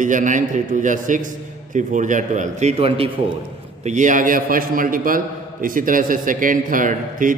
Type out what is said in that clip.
जा 9, 3 2 जा 6, 3 4 जा 12, 324। तो ये आ गया फर्स्ट मल्टीपल। इसी तरह से सेकेंड, थर्ड, 3।